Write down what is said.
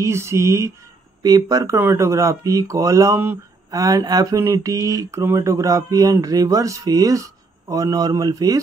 GC, paper chromatography, column and affinity chromatography and reverse phase और normal phase.